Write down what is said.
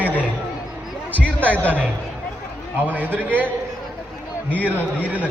ಇದೆ, ಚೀರ್ತಾ ಇದ್ದಾನೆ. ಅವನ ಎದುರಿಗೆ ನೀರಿನ.